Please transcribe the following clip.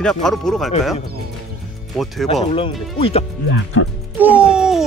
그냥 바로 보러 갈까요? 와, 대박. 다시 올라오면 돼. 오, 있다. 오!